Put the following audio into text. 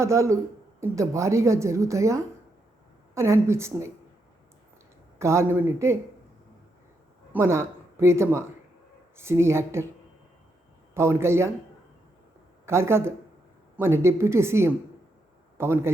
ప్రమాదాలు ఇంత భారీగా జరుగుతాయా అని అనిపిస్తున్నాయి. కారణం ఏంటంటే మన ప్రియతమ సినీ యాక్టర్ పవన్ కళ్యాణ్, కాదు కాదు, మన డిప్యూటీ సీఎం పవన్ కళ్యాణ్.